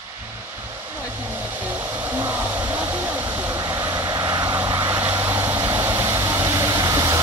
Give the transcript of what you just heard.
Right, even. No, Brazil.